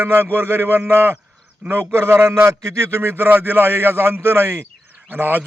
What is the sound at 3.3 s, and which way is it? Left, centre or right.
Speech, right.